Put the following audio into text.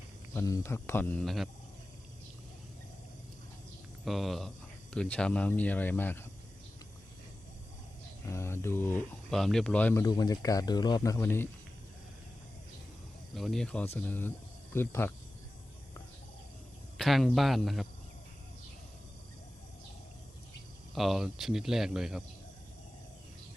วันพักผ่อนนะครับ ก็ตื่นเช้ามาไม่มีอะไรมากครับ ดูความเรียบร้อยมาดูบรรยากาศโดยรอบนะครับวันนี้ แล้ววันนี้ขอเสนอพืชผัก ข้างบ้านนะครับ เอาชนิดแรกเลยครับ